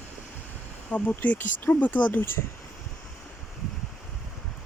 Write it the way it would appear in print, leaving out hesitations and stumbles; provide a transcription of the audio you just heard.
Або тут якісь труби кладуть.